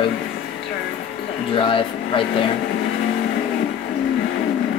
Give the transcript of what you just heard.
Drive right there.